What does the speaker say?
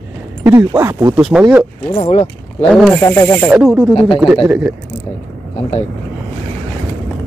Ini wah putus mal yuk. Ulah, ulah. Ulah, santai, santai. Aduh, aduh, aduh, gede, gede, gede. Santai, santai.